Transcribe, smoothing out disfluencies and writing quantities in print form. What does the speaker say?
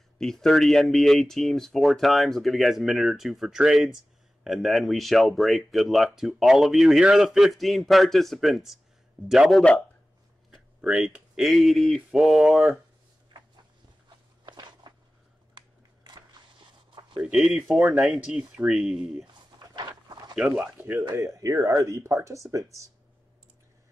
The 30 NBA teams 4 times. I'll give you guys a minute or two for trades, and then we shall break. Good luck to all of you. Here are the 15 participants. Doubled up. Break 84. Break 84-93. Good luck. Here are the participants.